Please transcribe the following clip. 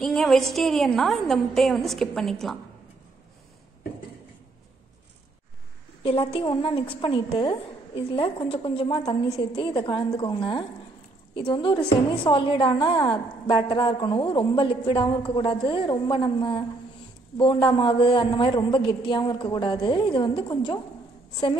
நீங்கள் வெஜிடேரியன்னா இந்த முட்டையை வந்து ஸ்கிப் பண்ணிக்கலாம். எல்லாத்தையும் ஒன்றா மிக்ஸ் பண்ணிவிட்டு இதில் கொஞ்சம் கொஞ்சமாக தண்ணி சேர்த்து இதை கலந்துக்கோங்க. இது வந்து ஒரு செமி சாலிடான பேட்டராக இருக்கணும். ரொம்ப லிக்விடாகவும் இருக்கக்கூடாது, ரொம்ப நம்ம போண்டா மாவு அந்த மாதிரி ரொம்ப கெட்டியாகவும் இருக்கக்கூடாது. இது வந்து கொஞ்சம் செமி